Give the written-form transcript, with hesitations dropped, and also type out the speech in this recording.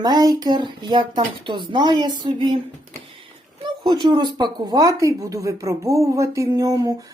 Мейкер, як там хто знає собі. Ну, хочу розпакувати і буду випробовувати в ньому.